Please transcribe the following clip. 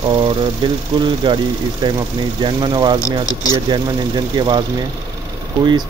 और बिल्कुल गाड़ी इस टाइम अपनी जेन्युइन आवाज़ में आ चुकी है, जेन्युइन इंजन की आवाज़ में। कोई इस